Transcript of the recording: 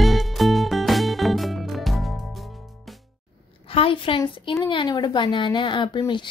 Hi friends, ഇന്ന് ഞാനിവിടെ banana apple milk